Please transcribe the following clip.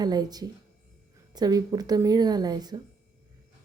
घालायची, चवीपुरतं मीठ घालायचं.